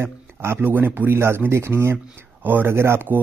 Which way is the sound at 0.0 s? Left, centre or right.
Right.